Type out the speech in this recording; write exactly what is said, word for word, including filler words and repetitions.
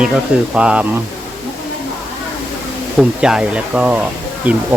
นี่ก็คือความ ภูมิใจและก็อิ่มอก